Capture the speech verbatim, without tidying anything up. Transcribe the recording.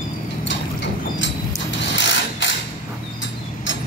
(no speech)